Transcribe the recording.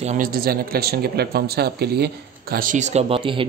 हम इस designer collection के प्लेटफॉर्म से आपके लिए काशीज़ का बहुत ही हिट।